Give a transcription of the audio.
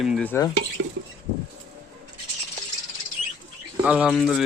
ডিম দিছে। আলহামদুলিল্লাহ।